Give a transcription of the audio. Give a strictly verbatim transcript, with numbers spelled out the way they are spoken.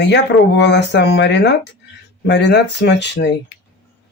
Я пробувала сам маринад. Маринад смачний.